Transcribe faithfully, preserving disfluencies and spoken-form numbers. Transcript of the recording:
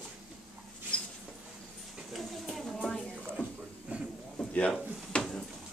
Good thing we have a liner. Yep. Yep.